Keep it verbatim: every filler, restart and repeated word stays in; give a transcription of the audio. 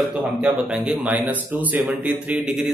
तो हम क्या बताएंगे, minus two seventy three degree.